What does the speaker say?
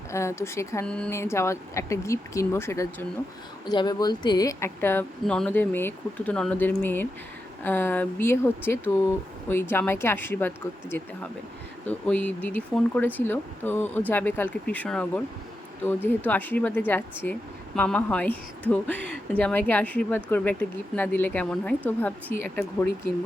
তো সেখানে যাওয়া, একটা গিফট কিনবো সেটার জন্য। ও যাবে বলতে একটা ননদের মেয়ে, খুড়তুতো ননদের মেয়ের বিয়ে হচ্ছে, তো ওই জামাইকে আশীর্বাদ করতে যেতে হবে। তো ওই দিদি ফোন করেছিল, তো ও যাবে কালকে কৃষ্ণনগর। তো যেহেতু আশীর্বাদে যাচ্ছে, মামা হয়, তো জামাইকে আশীর্বাদ করবে, একটা গিফট না দিলে কেমন হয়। তো ভাবছি একটা ঘড়ি কিনবো।